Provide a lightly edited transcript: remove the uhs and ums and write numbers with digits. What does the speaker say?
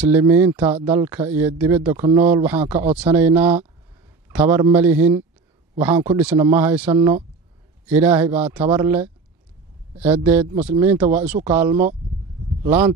Muslimiinta dalka iyo dibadda ku nool waxaan ka codsanaynaa, tabar ma lihin, waxaan ku dhisno ma haysanno, Ilaahay baa tabar leh. Deed muslimiinta waa isu kaalmo.